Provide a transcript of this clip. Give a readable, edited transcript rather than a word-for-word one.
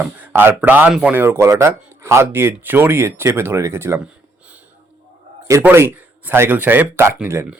আর প্রাণপণে ওর গলাটা হাত দিয়ে জড়িয়ে চেপে ধরে রেখেছিলাম। এরপরেই সাইকেল সাহেব কাট নিলেন।